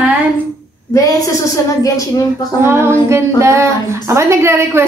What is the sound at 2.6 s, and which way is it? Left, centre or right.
A woman's voice, right.